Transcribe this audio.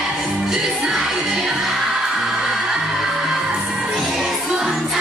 Czy znajdzie nas?